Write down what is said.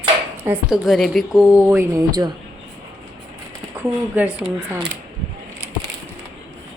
આજ તો ઘરે બી કોઈ નહીં, જો આખું ઘર સુમસામ.